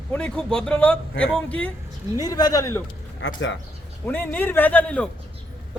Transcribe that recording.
উনি খুব ভদ্রলোক এবং কি নির্ভেজালি লোক। আচ্ছা। উনি নির্ভেজালি লোক।